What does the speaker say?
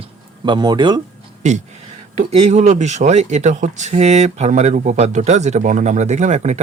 বা module P. তো এই হলো বিষয়। এটা হচ্ছে ফার্মারের উপপাদ্যটা, যেটা বর্ণনা আমরা দেখলাম। এখন এটা।